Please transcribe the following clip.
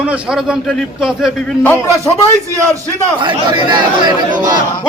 ষড়যন্ত্রে লিপ্ত আছে বিভিন্ন। আমরা সবাই জিয়ার সেনা।